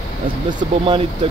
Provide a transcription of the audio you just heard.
As Mr. Bomani